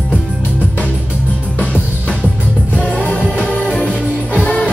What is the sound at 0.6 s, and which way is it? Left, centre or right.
Music, left.